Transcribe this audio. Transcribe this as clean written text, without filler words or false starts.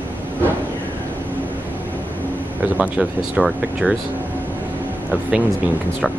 There's a bunch of historic pictures of things being constructed.